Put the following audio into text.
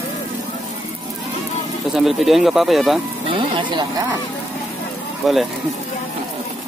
Terus ambil videonya nggak apa-apa ya, Bang? Silahkan. Boleh.